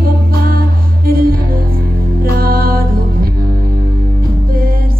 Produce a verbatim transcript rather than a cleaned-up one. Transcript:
Vár egy lemez rádobó. Egy perc.